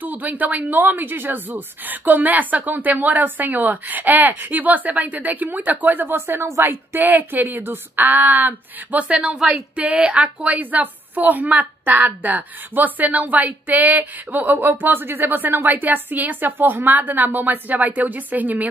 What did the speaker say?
Tudo. Então, em nome de Jesus, começa com temor ao Senhor. E você vai entender que muita coisa você não vai ter, queridos. Você não vai ter a coisa formatada. Você não vai ter, eu posso dizer, você não vai ter a ciência formada na mão, mas você já vai ter o discernimento.